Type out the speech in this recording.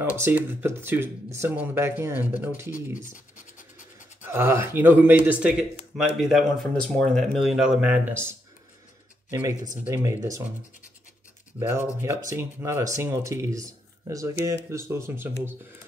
Oh, see, they put the two symbol on the back end, but no T's. You know who made this ticket? Might be that one from this morning, that Million Dollar Madness. They made this one. Bell, yep, see, not a single T's. It's like, yeah, just throw some symbols.